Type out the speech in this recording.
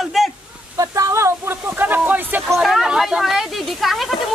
देख। बतावा बुढ़को कना कैसे करे का भइल है दीदी, काहे खातिर?